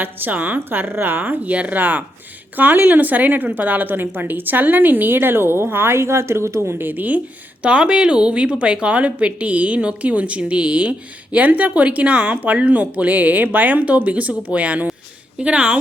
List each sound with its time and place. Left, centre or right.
0.0 s a woman's voice: right
6.8 s a woman's voice: right
7.6 s a woman's voice: right